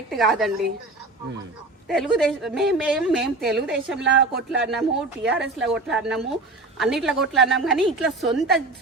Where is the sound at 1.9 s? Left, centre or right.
Centre.